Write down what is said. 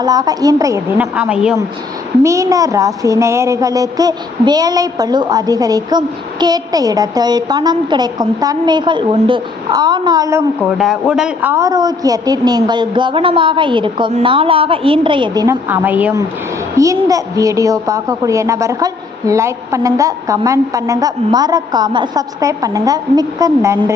நாளாக இன்றைய தினம் அமையும். மீன ராசி நேயர்களுக்கு வேலை பளு அதிகரிக்கும். கேட்ட இடத்தில் பணம் கிடைக்கும் தன்மைகள் உண்டு. ஆனாலும் கூட உடல் ஆரோக்கியத்தில் நீங்கள் கவனமாக இருக்கும் நாளாக இன்றைய தினம் அமையும். இந்த வீடியோ பார்க்கக்கூடிய நபர்கள் லைக் பண்ணுங்க, கமெண்ட் பண்ணுங்க, மறக்காம சப்ஸ்கிரைப் பண்ணுங்க. மிக்க நன்றி.